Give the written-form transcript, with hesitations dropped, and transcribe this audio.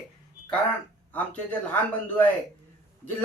कारण आमचे जे लहान बंधू आहे, जिल्हा.